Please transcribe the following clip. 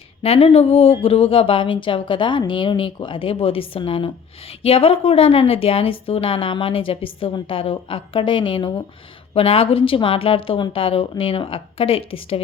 నన్ను నువ్వు గురువుగా భావించావు కదా, నేను నీకు అదే బోధిస్తున్నాను. ఎవరు కూడా నన్ను ధ్యానిస్తూ నా నామాన్ని జపిస్తూ ఉంటారో అక్కడే నేను నా గురించి మాట్లాడుతూ ఉంటారో నేను అక్కడే తిష్ట.